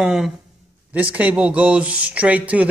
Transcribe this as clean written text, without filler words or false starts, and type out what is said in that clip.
This cable goes straight to